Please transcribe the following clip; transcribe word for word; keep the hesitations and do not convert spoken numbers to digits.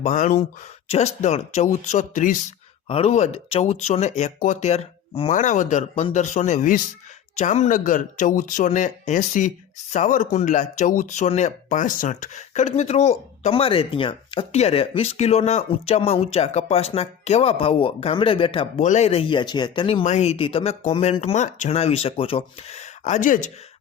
બાણું, જસદણ ચૌદસો ત્રીસ, હળવદ ચૌદસો ને એકોતેર, માણાવદર પંદરસો ને વીસ, જામનગર ચૌદસો ને એંસી, સાવરકુંડલા ચૌદસો ને પાસઠ. ખેડૂત મિત્રો, તમારે ત્યાં અત્યારે વીસ કિલોના ઊંચામાં ઊંચા કપાસના કેવા ભાવો ગામડે બેઠા બોલાઈ રહ્યા છે તેની માહિતી તમે કોમેન્ટમાં જણાવી શકો છો. આજે જ.